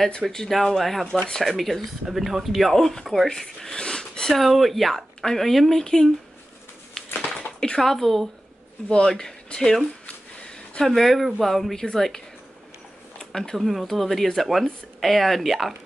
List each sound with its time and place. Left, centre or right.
0.1 s speech: centre
4.4 s speech: centre
7.3 s a sound: centre
7.8 s speech: centre
8.8 s speech: centre
10.0 s a sound: centre
11.0 s speech: centre
13.4 s speech: centre